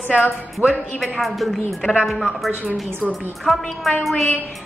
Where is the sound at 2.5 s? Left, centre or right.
Right.